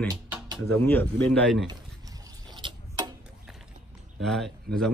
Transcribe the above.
Này, nó giống như ở phía bên đây này. Đấy, nó giống.